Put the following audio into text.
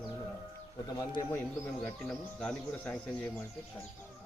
కొంతమంది ఏమో ఇండ్లు మేము కట్టినాము, దానికి కూడా శాంక్షన్ చేయమంటే.